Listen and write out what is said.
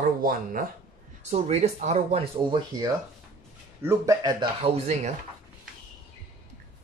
R1. So radius R1 is over here. Look back at the housing.